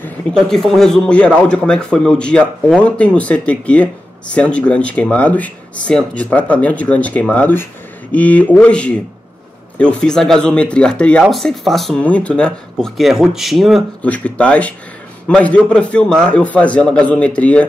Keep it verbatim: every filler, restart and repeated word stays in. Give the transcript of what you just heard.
Então aqui foi um resumo geral de como é que foi meu dia ontem no C T Q, Centro de Grandes Queimados, Centro de Tratamento de Grandes Queimados. E hoje eu fiz a gasometria arterial, sempre faço muito, né? Porque é rotina dos hospitais, mas deu pra filmar eu fazendo a gasometria.